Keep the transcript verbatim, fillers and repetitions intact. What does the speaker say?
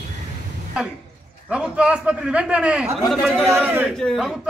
ప్రభుత్వ ఆసుపత్రిని వెంటనే ప్రభుత్వ.